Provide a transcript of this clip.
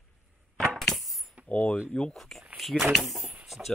요 기계는 진짜.